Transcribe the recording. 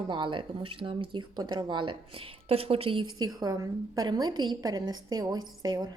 Тому що нам їх подарували. Тож хочу їх всіх перемити і перенести ось в цей.